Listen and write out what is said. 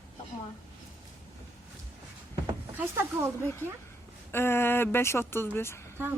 Yapma. Kaç dakika oldu peki? 5.31. Tamam.